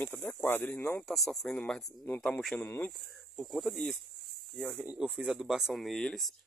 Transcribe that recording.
Adequado. Eles não estão sofrendo mais, não tá murchando muito por conta disso. E eu fiz adubação neles.